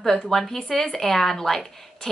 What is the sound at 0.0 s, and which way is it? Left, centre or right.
Speech, centre.